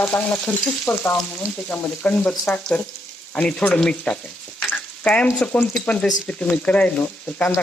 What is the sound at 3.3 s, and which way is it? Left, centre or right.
Speech, centre.